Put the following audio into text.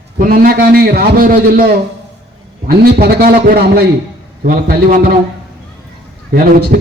కొన్ని ఉన్నా కానీ రాబోయే రోజుల్లో అన్ని పథకాలు కూడా అమలయ్యి ఇవాళ తల్లి వందనం, ఇవాళ ఉచిత.